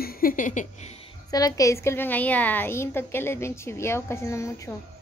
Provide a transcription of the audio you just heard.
Solo que disculpen ahí a Into, que él es bien chiviado, casi no mucho.